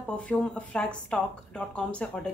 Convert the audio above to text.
Perfume fragstock.com से order.